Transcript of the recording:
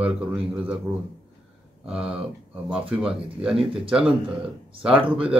करून इंग्रजाकडून माफी मागितली आणि त्याच्यानंतर 60 रुपये.